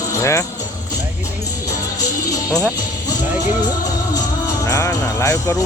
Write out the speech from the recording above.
હે? હું હે? ના ના, લાઈવ કરવું.